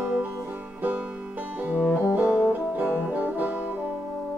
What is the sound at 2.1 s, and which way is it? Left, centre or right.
Music, centre.